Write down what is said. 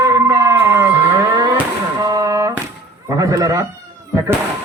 మహాశిలరా చక్కగా.